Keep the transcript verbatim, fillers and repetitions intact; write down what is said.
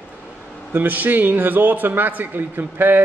The machine has automatically compared